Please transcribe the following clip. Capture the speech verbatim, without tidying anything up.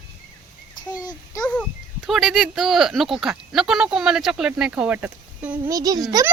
थोडे दे तू. नको खा, नको नको, मला चॉकलेट नाही खाऊ वाटत. मी दिलत.